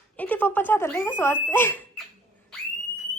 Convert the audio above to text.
इति पप्पा छाता लेके वास्ते।